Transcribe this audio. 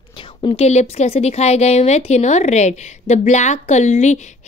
उनके लिप्स कैसे दिखाए गए हुए हैं? थिन और red. The black curly.